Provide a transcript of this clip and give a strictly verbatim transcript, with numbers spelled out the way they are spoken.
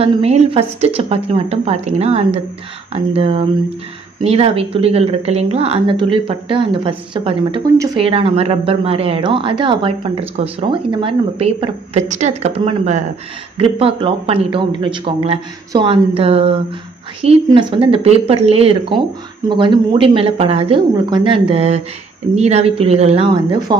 அந்த மேல் ஃபஸ்ட்டு சப்பாத்தி மட்டும் பார்த்தீங்கன்னா அந்த அந்த நீராவி துளிகள் இருக்கு இல்லைங்களா, அந்த துளி பட்டு அந்த ஃபஸ்ட் சப்பாத்தி மட்டும் கொஞ்சம் ஃபேடான மாதிரி ரப்பர் மாதிரி ஆகிடும். அதை அவாய்ட் பண்ணுறதுக்கோசரம் இந்த மாதிரி நம்ம பேப்பரை வச்சுட்டு அதுக்கப்புறமா நம்ம க்ரிப்பாக லாக் பண்ணிட்டோம் அப்படின்னு வச்சுக்கோங்களேன். ஸோ அந்த ஹீட்னஸ் வந்து அந்த பேப்பர்லேயே இருக்கும், நமக்கு வந்து மூடி மேலே படாது. உங்களுக்கு வந்து அந்த நீராவி துளிகள்லாம் வந்து ஃபார்ம்.